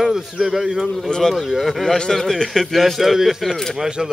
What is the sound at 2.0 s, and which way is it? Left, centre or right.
A man's voice, centre.